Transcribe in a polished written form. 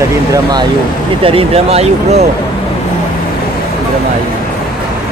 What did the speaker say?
Dari Indramayu. Ini dari Indramayu, bro. Indramayu.